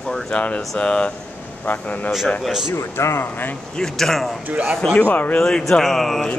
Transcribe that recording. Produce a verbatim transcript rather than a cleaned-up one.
John is uh, rocking the no jacket. You are dumb, man. You dumb. Dude, I'm You are really dumb.